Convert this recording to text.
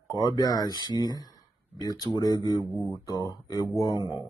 Ka ọ bịaghachi bịa tiwere gị egwu ụtọ, egwu ọṅụ.